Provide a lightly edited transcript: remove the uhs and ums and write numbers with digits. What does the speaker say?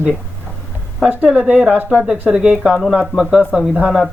ಇದೆ. ಅಷ್ಟೇ ಅಲ್ಲದೆ ರಾಷ್ಟ್ರಾಧ್ಯಕ್ಷರಿಗೆ ಕಾನೂನಾತ್ಮಕ, ಸಂವಿಧಾನಾತ್ಮಕ.